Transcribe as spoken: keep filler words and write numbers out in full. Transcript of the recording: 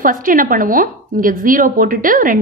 First என்ன பண்ணுவோம், இங்கே ஜீரோ போட்டுட்டு ரெண்டு.